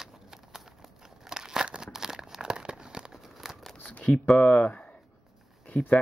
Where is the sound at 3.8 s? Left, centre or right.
Left.